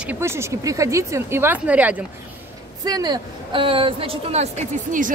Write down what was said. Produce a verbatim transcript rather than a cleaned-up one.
Пышечки, приходите, и вас нарядим. Цены, э, значит, у нас эти снижены.